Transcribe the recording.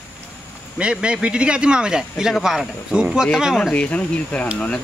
මේ පිටි ටික ඇති මාමේ දැන් ඊළඟ පාරට. සූප්පුවක් තමයි ඕන. බේසම හිල් කරන්න ඕන.